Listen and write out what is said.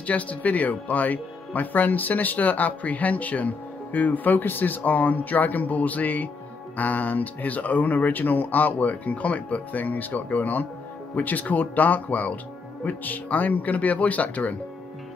Suggested video by my friend Sinister Apprehension, who focuses on Dragon Ball Z and his own original artwork and comic book thing he's got going on, which is called Dark World, which I'm going to be a voice actor in.